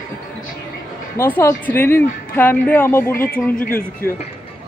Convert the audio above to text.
Masal, trenin pembe ama burada turuncu gözüküyor.